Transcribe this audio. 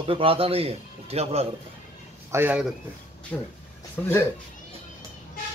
पे पढ़ाता नहीं है, ठेका पूरा करता है। आइए आगे देखते हैं, समझे।